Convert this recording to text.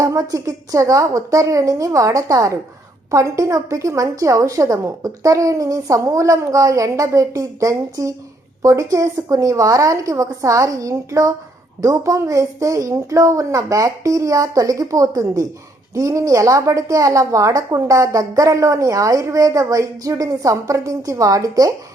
ప్రథమ చికిత్సగా ఉత్తరేణిని వాడతారు. పంటి నొప్పికి మంచి ఔషధము. ఉత్తరేణిని సమూలంగా ఎండబెట్టి దంచి పొడి చేసుకుని వారానికి ఒకసారి ఇంట్లో ధూపం వేస్తే ఇంట్లో ఉన్న బ్యాక్టీరియా తొలగిపోతుంది. దీనిని ఎలా పడితే అలా వాడకుండా దగ్గరలోని ఆయుర్వేద వైద్యుడిని సంప్రదించి వాడితే.